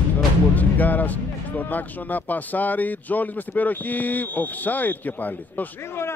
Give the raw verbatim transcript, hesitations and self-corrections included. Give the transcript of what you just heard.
Τώρα που ο Τσιγκάρας στον άξονα πασάρει, Τζόλης μες στην περιοχή, offside και πάλι.